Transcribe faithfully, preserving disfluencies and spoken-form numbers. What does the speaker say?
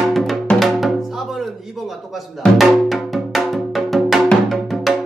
사 번은 이 번과 똑같습니다.